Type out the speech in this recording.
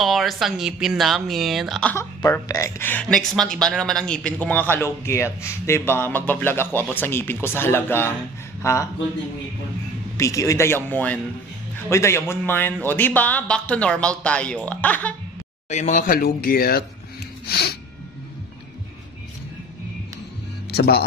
Sa ngipin namin. Ah, perfect. Next month, iba na naman ang ngipin ko, mga kalugit. Diba? Magbablog ako about sa ngipin ko sa halagang. Ha? Gold na yung ngipon. Piki, oy, diamond. Oy, diamond man. O, diba? Back to normal tayo. Ah. Ay, mga kalugit. Sa.